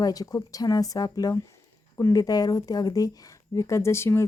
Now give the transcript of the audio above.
खूप छान असं आपलं कुंडी तयार होते, अगदी विकत जशी मिळते.